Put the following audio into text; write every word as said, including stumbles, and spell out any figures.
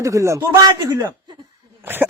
খুললাম। তোর বাড়িতে খুললাম।